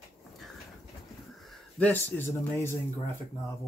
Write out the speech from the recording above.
This is an amazing graphic novel.